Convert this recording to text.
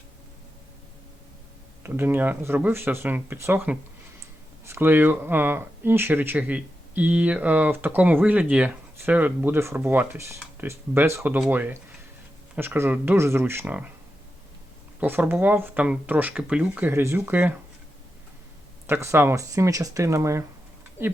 Один я зробив, зараз він підсохне. Склею інші рычаги, і в такому вигляді це буде фарбуватись, тобто без ходової. Я ж кажу, дуже зручно. Пофарбував, там трошки пилюки, грязюки. Так само з цими частинами. І